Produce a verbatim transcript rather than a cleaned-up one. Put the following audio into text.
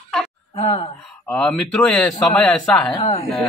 हाँ। अ, मित्रों, ये समय ऐसा है। हाँ।